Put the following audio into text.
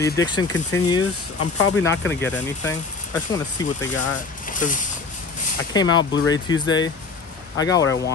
The addiction continues. I'm probably not gonna get anything. I just want to see what they got because I came out Blu-ray Tuesday. I got what I want.